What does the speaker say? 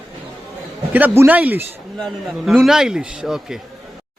কিতা বুনা ইলিশ? নুনা ইলিশ, ওকে।